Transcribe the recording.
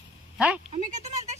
हा? मी का तुम्हाला?